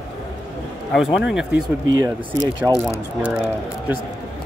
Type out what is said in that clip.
I was wondering if these would be the CHL ones were just